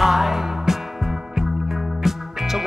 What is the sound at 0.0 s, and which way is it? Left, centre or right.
Music, centre.